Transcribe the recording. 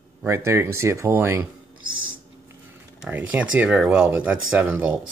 Right there, you can see it pulling. All right, you can't see it very well, but that's 7 volts.